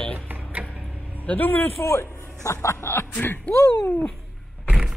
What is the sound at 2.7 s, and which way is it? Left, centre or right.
Speech, left.